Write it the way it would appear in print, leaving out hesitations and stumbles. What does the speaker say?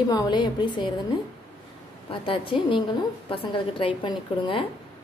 மாவுலே எப்படி செய்கிறதுன்னு பார்த்தாச்சு. நீங்களும் பசங்களுக்கு ட்ரை பண்ணி கொடுங்க.